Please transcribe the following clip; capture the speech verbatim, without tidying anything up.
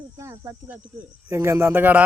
பத்து கட்டுக்கு. எங்கே அந்த அந்த காடா?